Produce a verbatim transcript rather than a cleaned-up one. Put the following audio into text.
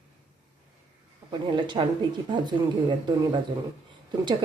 आपण ह्याला छानपैकी भाजून घेऊयात दोन्ही बाजूंनी. तुमच्याकडे.